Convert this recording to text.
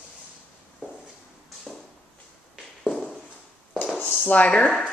Slider.